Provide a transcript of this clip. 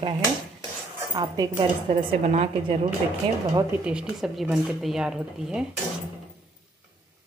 है। आप एक बार इस तरह से बना के ज़रूर देखें, बहुत ही टेस्टी सब्ज़ी बन के तैयार होती है।